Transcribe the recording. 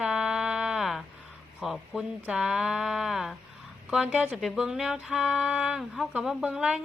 จ้า ขอบคุณจ้า ก่อนที่เราจะไปเบิ่งแนวทางเฮาก็มาเบิ่งราย